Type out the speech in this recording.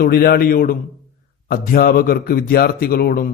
തൊഴിലാളിയോടും അധ്യാപകർക്ക് വിദ്യാർത്ഥികളോടും.